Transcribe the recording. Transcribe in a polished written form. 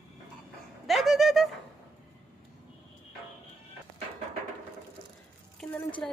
కింద నుంచి.